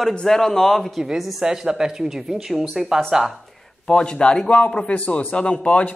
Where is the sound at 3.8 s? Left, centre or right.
Left.